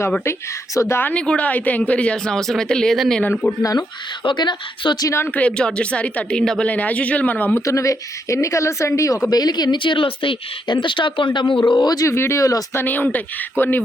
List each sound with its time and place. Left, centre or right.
0.3 s speech: left
1.1 s speech: centre
3.6 s speech: left
4.2 s a woman's voice: left
5.2 s speech: centre
7.6 s speech: left
9.3 s speech: left
11.7 s speech: left
12.0 s speech: left
12.7 s speech: left